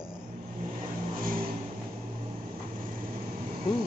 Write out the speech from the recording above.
Ooh.